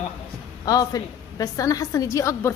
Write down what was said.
واحدة أصلا. بس أنا حاسه ان دي أكبر.